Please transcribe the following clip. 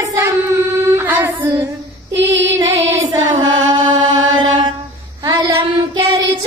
कसम अस तीने सहारा। अलम कर।